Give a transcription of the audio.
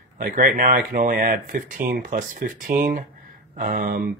Like right now I can only add 15 plus 15.